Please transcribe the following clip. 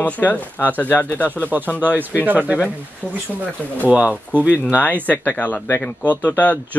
চমৎকার। আচ্ছা, যার যেটা আসলে পছন্দ হয় স্ক্রিনশট দিবেন। খুবই সুন্দর একটা কালার। ওয়াও, খুবই নাইস একটা কালার। দেখেন কতটা।